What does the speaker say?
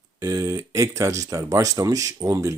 Ek tercihler başlamış. 11.